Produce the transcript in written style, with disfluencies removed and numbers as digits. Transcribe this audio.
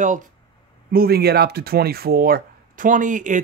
Moving it up to 24. 20,